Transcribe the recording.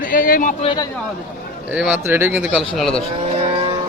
এই মাত্র এটাই। এই মাত্র এটাই কিন্তু কালেকশন হলো দর্শক।